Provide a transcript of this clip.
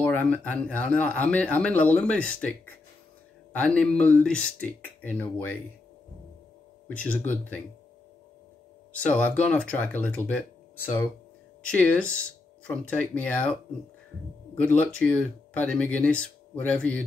Animalistic in a way, which is a good thing. So I've gone off track a little bit. So cheers from Take Me Out. Good luck to you, Paddy McGuinness, whatever you